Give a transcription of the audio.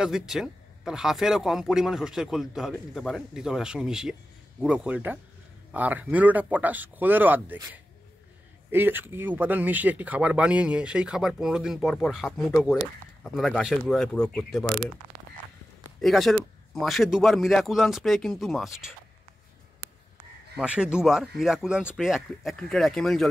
দিচ্ছেন তার হাফেরও কম পরিমাণে সর্ষের খোল দিতে হবে, দিতে পারেন, দিতে হবে তার সঙ্গে মিশিয়ে গুঁড়ো খোলটা। আর muriate of potash খোলেরও অর্ধেক। এই উপাদান মিশিয়ে একটি খাবার বানিয়ে নিয়ে সেই খাবার 15 দিন পর পর হাফ মুঠো করে আপনারা গাছের গোড়ায় প্রয়োগ করতে পারবেন। এই গাছের মাসে দুবার মিরাকুলান স্প্রে কিন্তু মাস্ট। মাসে দুবার মিরাকুলান spray 1 litre 1 ml জল।